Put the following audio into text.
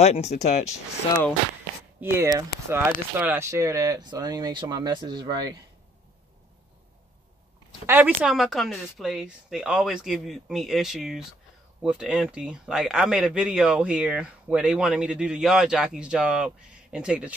Buttons to touch. So yeah, so I just thought I'd share that. So let me make sure my message is right. Every time I come to this place, they always give me issues with the empty. Like, I made a video here where they wanted me to do the yard jockey's job and take the